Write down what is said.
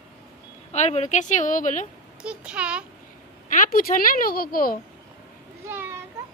और बोलो, कैसे हो बोलो। ठीक है। आप पूछो ना लोगों को।